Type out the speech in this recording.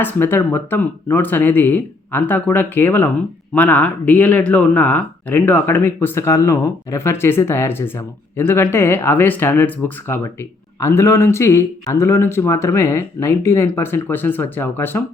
Method మొత్తం notes అనేది అంతా కూడా కేవలం మన డిఎల్ఎడ్లో ఉన్న రెండు అకాడమిక్ పుస్తకాలను రెఫర్ చేసి తయారు చేశాము. ఎందుకంటే అవే స్టాండర్డ్స్ బుక్స్ కాబట్టి. అందులో నుంచి మాత్రమే 99% క్వశ్చన్స్ వచ్చే అవకాశం.